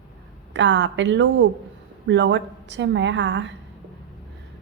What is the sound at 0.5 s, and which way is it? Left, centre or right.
A woman's voice, right.